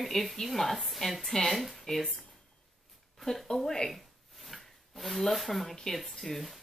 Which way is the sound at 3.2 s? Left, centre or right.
Centre.